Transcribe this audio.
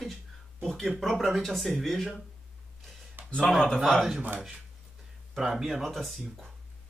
Porque propriamente a cerveja não é Sua nota, nada Fábio. demais. Pra mim é nota 5.